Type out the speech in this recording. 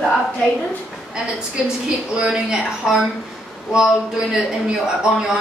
Updated. And it's good to keep learning at home while doing it on your own.